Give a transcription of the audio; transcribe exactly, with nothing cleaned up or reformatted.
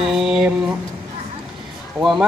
وما.